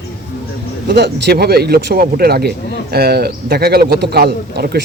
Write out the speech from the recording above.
দাদা, যেভাবে এই লোকসভা ভোটের আগে দেখা গেল গতকাল তারকেশ্বর।